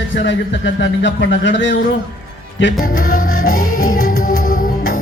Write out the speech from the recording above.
ಅಧ್ಯಕ್ಷರಾಗಿರ್ತಕ್ಕಂಥ ನಿಂಗಪ್ಪಣ್ಣ ಗಡದೆಯವರು.